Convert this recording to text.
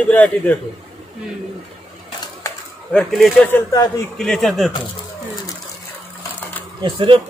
Variety देखो। अगर clutcher चलता है तो ये क्लेचर देखो, ये सिर्फ।